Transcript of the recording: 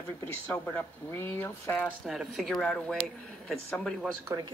Everybody sobered up real fast and had to figure out a way that somebody wasn't going to get.